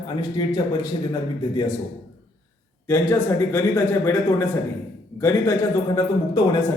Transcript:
आणि स्टेटच्या परीक्षा देणारे विद्यार्थी असो, त्यांच्यासाठी गणिताच्या बेड्या तोडण्यासाठी, गणिताच्या जोखंडातून मुक्त होण्यासाठी.